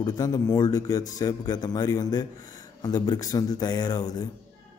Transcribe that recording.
கொடுத்து அந்த மோல்டுக்கு ஷேப்புக்கு ஏற்ற மாதிரி வந்து அந்த பிரிக்ஸ் வந்து தயாராகுது.